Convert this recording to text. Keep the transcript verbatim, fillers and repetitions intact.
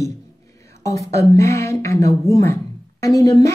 of a man and a woman. And in a